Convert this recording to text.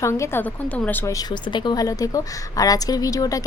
সঙ্গে। ততক্ষণ তোমরা সবাই সুস্থ থেকো, ভালো থেকো। আর আজকের ভিডিওটা।